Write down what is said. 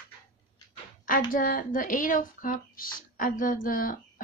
Ada the Eight of Cups, ada the